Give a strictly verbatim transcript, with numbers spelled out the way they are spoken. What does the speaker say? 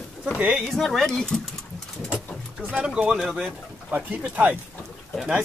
It's okay, he's not ready. Just let him go a little bit, but keep it tight. Yeah. Nice.